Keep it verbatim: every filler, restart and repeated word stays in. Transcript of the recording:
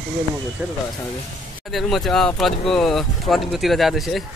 पुगेर म भेट्छु है त तपाईँहरूसँग चाहिँ। साथीहरू म चाहिँ प्रदीपको प्रदीपकोतिर जाँदैछु है।